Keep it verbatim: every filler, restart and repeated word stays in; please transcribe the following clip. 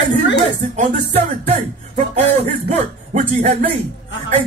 And he rested on the seventh day from all his work which he had made. Uh-huh. And